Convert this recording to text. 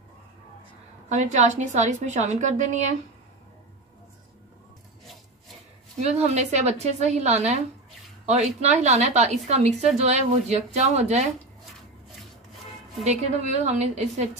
हमें चाशनी सारी इसमें शामिल कर देनी है। व्यूअर्स, हमने इसे अब अच्छे से हिलाना है और इतना हिलाना है ताकि इसका मिक्सचर जो है वो यकजा हो जाए। देखें तो व्यूअर्स, हमने इसे।